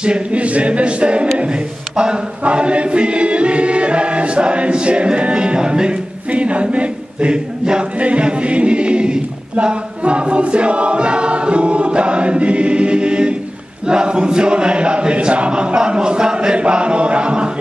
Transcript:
Insieme steme, pa le fili resta insieme, finalmente, finalmente, la finì, la funziona tuta el dì. La funziona e la te ciama par mostrarte el panorama.